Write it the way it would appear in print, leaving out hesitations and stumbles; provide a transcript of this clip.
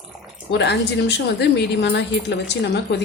ஒரு 5 நிமிஷம் வந்து மீடியமான ஹீட்டில் வச்சு நம்ம கொதி.